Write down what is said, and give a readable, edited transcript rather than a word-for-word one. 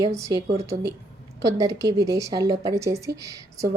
చేకూరుతుంది. కొందరికి విదేశాల్లో పనిచేసి.